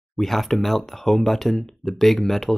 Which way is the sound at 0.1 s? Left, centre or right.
Centre.